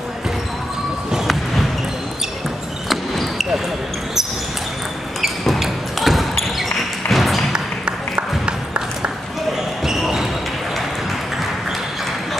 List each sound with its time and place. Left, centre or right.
1.1 s a sound: centre
2.9 s basketball bounce: centre
5.2 s basketball bounce: centre
7.1 s music: centre
7.5 s a sound: centre
9.8 s basketball bounce: centre